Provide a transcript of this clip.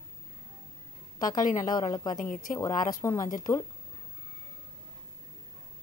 தக்காளி நல்லா ஓரளவுக்கு வதங்கிடுச்சு. ஒரு அரை ஸ்பூன் மஞ்சத்தூள்.